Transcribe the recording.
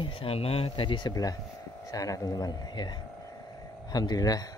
Sama tadi sebelah sana teman-teman ya. Alhamdulillah.